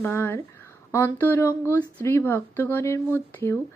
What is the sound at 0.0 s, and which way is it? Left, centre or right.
Speech, centre.